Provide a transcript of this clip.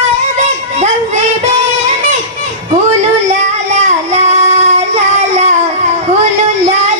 قلبك قلبي بعلمك قولوا لا لا لا لا لا، قولوا لا.